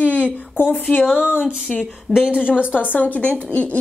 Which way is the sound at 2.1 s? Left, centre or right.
Right.